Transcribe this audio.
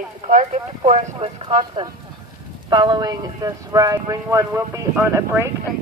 Clark of DeForest, Wisconsin. Following this ride, Ring 1 will be on a break.